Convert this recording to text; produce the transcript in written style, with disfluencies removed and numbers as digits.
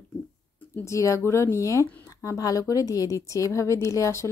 জিরা গুঁড়ো নিয়ে ভালো করে দিয়ে দিচ্ছি। এভাবে দিলে আসলে